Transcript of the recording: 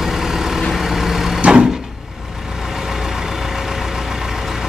(no speech)